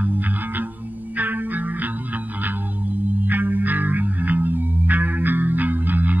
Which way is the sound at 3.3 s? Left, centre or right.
Right.